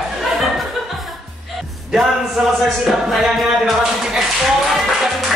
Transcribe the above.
Dan selesai sudah pertanyaannya. Terima kasih tim Ekspor.